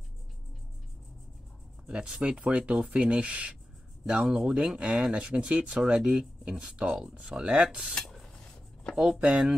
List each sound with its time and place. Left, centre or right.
1.9 s speech: centre
4.1 s speech: centre
8.9 s speech: centre